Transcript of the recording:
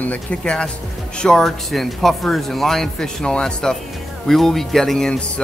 And the kick-ass sharks and puffers and lionfish and all that stuff. We will be getting in.